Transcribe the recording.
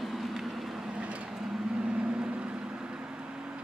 (no speech)